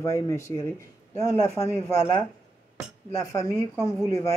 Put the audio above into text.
Voyez, mes chéris. Donc la famille, voilà. La famille, comme vous le voyez.